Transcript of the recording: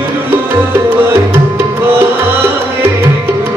Waheguru.